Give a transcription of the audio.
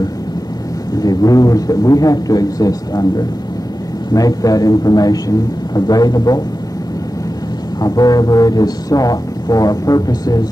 The rules that we have to exist under make that information available wherever it is sought for purposes.